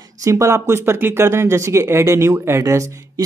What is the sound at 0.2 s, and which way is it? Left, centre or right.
Speech, right.